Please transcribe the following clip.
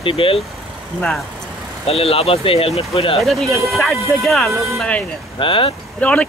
Belt? না। তাহলে লাভ আছে হেলমেট পরে? এটা ঠিক আছে, টাইট দেখে লোক লাগাই না। হ্যাঁ, এটা অনেক।